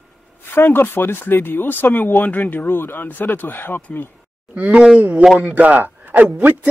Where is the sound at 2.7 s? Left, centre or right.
Left.